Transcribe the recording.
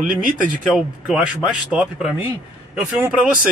Limited, que é o que eu acho mais top pra mim, eu filmo pra vocês.